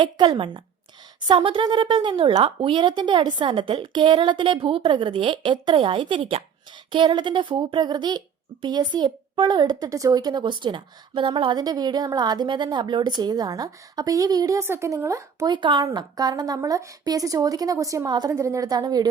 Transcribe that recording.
എക്കൽ മണ്ണ്. സമുദ്രനിരപ്പിൽ നിന്നുള്ള ഉയരത്തിന്റെ അടിസ്ഥാനത്തിൽ കേരളത്തിലെ ഭൂപ്രകൃതിയെ എത്രയായി തിരിക്കാം? കേരളത്തിന്റെ ഭൂപ്രകൃതി PSC എപ്പോഴും എടുത്തിട്ട് ചോദിക്കുന്ന ക്വസ്റ്റ്യനാണ്. അപ്പോൾ നമ്മൾ അതിന്റെ വീഡിയോ നമ്മൾ ആദ്യമേ തന്നെ അപ്ലോഡ് ചെയ്തതാണ്. അപ്പോൾ ഈ വീഡിയോസൊക്കെ നിങ്ങൾ പോയി കാണണം. കാരണം നമ്മൾ PSC ചോദിക്കുന്ന ക്വസ്റ്റ്യൻ മാത്രം തിരഞ്ഞെടുത്താണ് വീഡിയോ.